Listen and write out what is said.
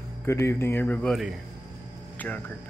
Good evening, everybody. John Creek.